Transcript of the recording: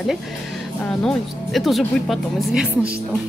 Но это уже будет потом известно, что.